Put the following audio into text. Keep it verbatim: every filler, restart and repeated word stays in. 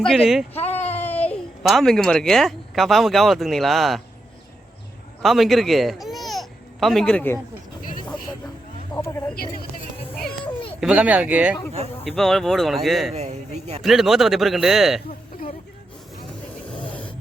எங்கடி பாம்பு எங்கம்மா இருக்கு? கா பாம்பு காவலத்துக்குனீங்களா? பாம்பு எங்க இருக்கு? பாம்பு எங்க இருக்கு? இப்போ கம்மியா இருக்கு. இப்போ ஓடு உனக்கு. பின்னாடி முகத்தை பத்தி எப்படி இருக்குண்டு?